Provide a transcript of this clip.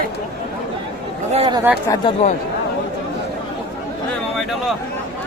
দেখ, 4 দাঁত বয়স।